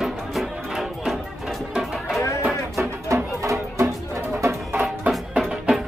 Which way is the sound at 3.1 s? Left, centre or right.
Right.